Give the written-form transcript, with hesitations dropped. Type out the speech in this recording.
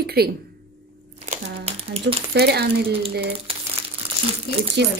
كريم. هنشوف الفرق عن التشيز.